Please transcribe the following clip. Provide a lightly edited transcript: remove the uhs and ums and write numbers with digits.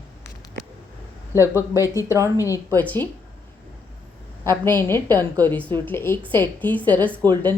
લગભગ 2થી 3 મિનિટ પછી આપણે એને ટર્ન કરીશું, એટલે એક સાઈડથી સરસ ગોલ્ડન.